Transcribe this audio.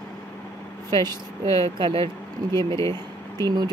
Fresh colour ये मेरे तीनों।